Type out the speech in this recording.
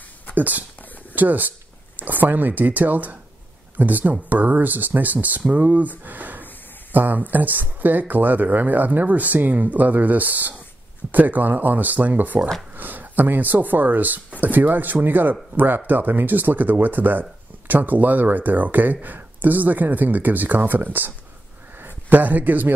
It's just finely detailed. I mean, there's no burrs. It's nice and smooth. And it's thick leather. I mean, I've never seen leather this thick on a sling before. I mean, so far as if you actually, when you got it wrapped up, I mean, just look at the width of that chunk of leather right there, okay? This is the kind of thing that gives you confidence. That it gives me